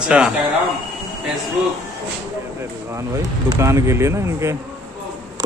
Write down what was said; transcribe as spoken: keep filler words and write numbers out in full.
अच्छा। Instagram, Facebook. Rizwan भाई दुकान के लिए ना इनके।